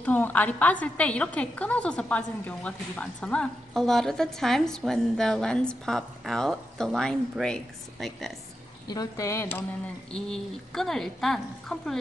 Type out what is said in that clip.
보통 알이 빠질 때 이렇게 끊어져서 빠지는 경우가 되게 많잖아. A lot of the times when the lens pop out, the line breaks like this. 이럴 때 너네는 이 끈을 일단.